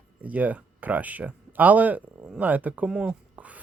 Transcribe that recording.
є краще. Але, знаєте, кому.